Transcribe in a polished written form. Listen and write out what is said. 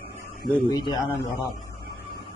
بيدي علم العراق.